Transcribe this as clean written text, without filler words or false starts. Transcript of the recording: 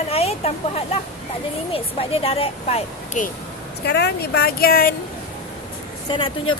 Air tanpa had lah, tak ada limit sebab dia direct pipe. Okey. Sekarang di bahagian saya nak tunjuk.